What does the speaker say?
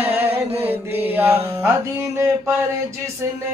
दिया। दीन पर जिसने।